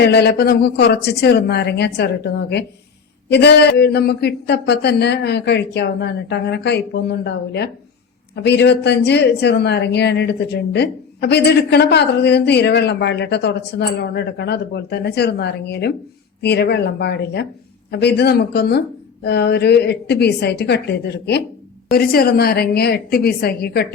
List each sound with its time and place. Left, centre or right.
0.0 s a woman's voice: left